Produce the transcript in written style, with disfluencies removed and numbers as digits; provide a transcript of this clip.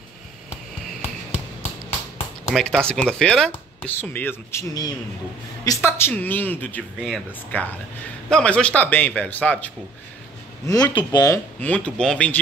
Como é que tá a segunda-feira? Isso mesmo, tinindo. Está tinindo de vendas, cara. Não, mas hoje tá bem, velho, sabe? Tipo, muito bom, muito bom. Vendi.